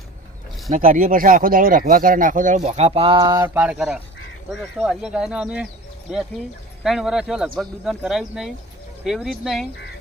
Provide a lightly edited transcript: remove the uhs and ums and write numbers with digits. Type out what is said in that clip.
ને કરીએ પછી આખો દાડો રખવા કરે ને આખો દાડો બોખા પાર પાર કરે. તો દોસ્તો, આર્ય ગાયને અમે 2થી 3 વર્ષ થયો લગભગ દૂધદાન કરાવ્યું જ નહીં, ફેવરી જ નહીં.